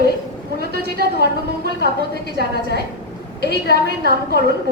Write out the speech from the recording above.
মূলত যেটা ধর্মমঙ্গল কাব্য থেকে জানা যায়, এই গ্রামের নামকরণ।